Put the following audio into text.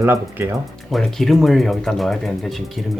발라볼게요. 원래 기름을 여기다 넣어야 되는데 지금 기름이